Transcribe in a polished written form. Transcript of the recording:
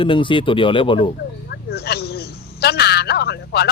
14ตัวเดียวเลยบ่ลูก อันเจ้าหนาเราหั่นแหละพอเร